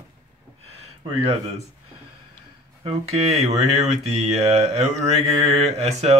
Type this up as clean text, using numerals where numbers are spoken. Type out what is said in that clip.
We got this. Okay, we're here with the Outrigger SL.